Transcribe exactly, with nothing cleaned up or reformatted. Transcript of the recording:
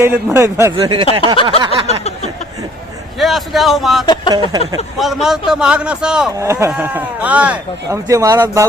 यायलेत म्हणायचं माझं. हे असू द्या हो महाग, परमार्थ महाग नसाव काय. आमचे महाराज.